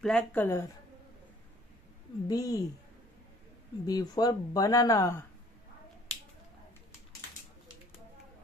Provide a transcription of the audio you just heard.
Black color. B. B for banana.